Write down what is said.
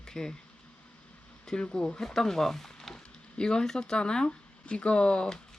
이렇게 들고 했던 거 이거 했었잖아요. 이거.